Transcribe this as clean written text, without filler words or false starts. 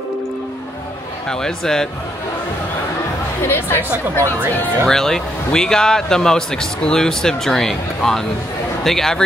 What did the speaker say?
How is it? It is actually like a margarita. Yeah. Really? We got the most exclusive drink on, I think every